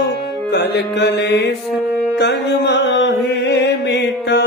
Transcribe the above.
कल कलेस तन माहे मेटा।